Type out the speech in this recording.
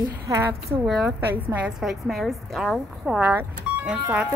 You have to wear a face mask. Face masks are required inside the